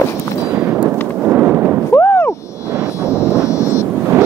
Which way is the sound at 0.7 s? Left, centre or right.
Right.